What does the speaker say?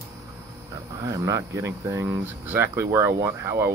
And I am not getting things exactly where I want, how I